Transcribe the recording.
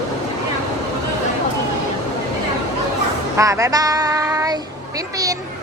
ค่ะ บ๊ายบาย ปินปิน